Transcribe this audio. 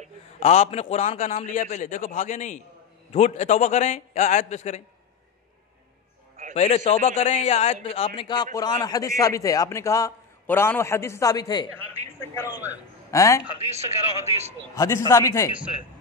आपने कुरान का नाम लिया पहले, देखो भागे नहीं, झूठ, तौबा करें या आयत पेश करें? पहले तौबा करें या आयत। आपने कहा कुरान हदीस साबित है, आपने कहा कुरान और हदीस साबित है, हदीस से कह रहा हूँ मैं, हदीस से कह रहा हूँ, हदीस से साबित है।